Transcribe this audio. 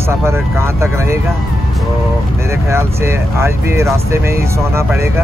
सफ़र कहाँ तक रहेगा। तो मेरे ख्याल से आज भी रास्ते में ही सोना पड़ेगा।